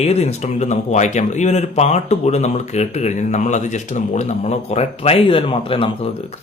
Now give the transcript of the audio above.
ഏത് ഇൻസ്ട്രുമെൻറ്റും നമുക്ക് വായിക്കാൻ പറ്റും. ഈവൻ ഒരു പാട്ട് പോലും നമ്മൾ കേട്ട് കഴിഞ്ഞാൽ നമ്മളത് ജസ്റ്റ് ഒന്ന് മൂളി നമ്മൾ കുറേ ട്രൈ ചെയ്താൽ മാത്രമേ നമുക്കത്.